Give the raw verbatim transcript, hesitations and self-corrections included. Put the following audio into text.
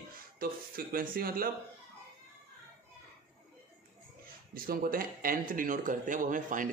तो फ्रीक्वेंसी मतलब जिसको हम कहते हैं एन से डिनोट करते हैं, वो हमें फाइंड।